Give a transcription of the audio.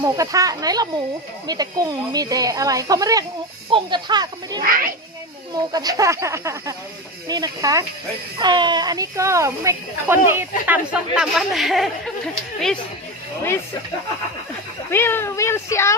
หมูกระทะไหนละหมู มีแต่กุ้ง มีแต่อะไร เขาไม่เรียกกุ้งกระทะเขาไม่ได้เรียกหมูกระทะ นี่นะคะ อันนี้ก็ไม่คนที่ตำส้มตำวันไหน วิส วิส วิลวิลเซีย